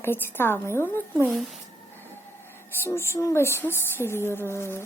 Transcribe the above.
Peçete almayı unutmayın. Şimdi şunun başını siliyoruz.